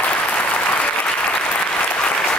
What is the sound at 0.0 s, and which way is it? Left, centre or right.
Applause, left.